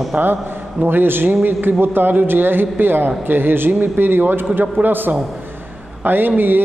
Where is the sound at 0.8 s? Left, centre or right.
Right.